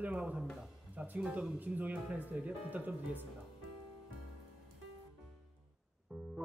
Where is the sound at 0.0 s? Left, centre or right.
Right.